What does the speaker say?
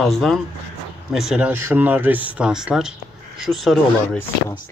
Birazdan mesela şunlar resistanslar. Şu sarı olan resistans.